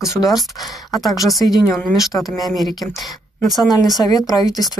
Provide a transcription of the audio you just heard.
Государств, а также Соединенными Штатами Америки. Национальный совет правительства.